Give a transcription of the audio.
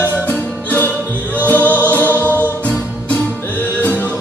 Dios mío.